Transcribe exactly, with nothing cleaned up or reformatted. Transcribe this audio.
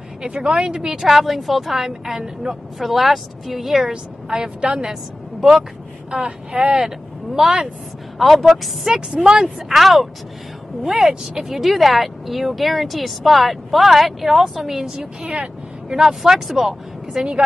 If you're going to be traveling full-time, and for the last few years, I have done this, book ahead, months. I'll book six months out, which if you do that, you guarantee a spot, but it also means you can't, you're not flexible, 'cause then you got